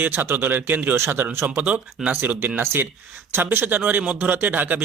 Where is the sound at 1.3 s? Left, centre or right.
Right.